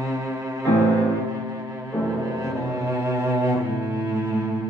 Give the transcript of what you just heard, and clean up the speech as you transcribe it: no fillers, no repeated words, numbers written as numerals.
(no speech)